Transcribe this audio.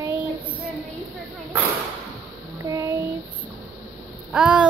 Like the Grim Reaper kind of. Grave. Oh.